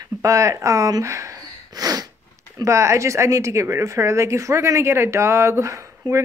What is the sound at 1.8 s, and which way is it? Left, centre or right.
Speech, right.